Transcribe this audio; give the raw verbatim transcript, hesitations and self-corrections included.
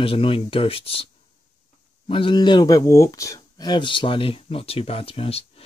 Those annoying ghosts. Mine's a little bit warped, ever so slightly, not too bad to be honest.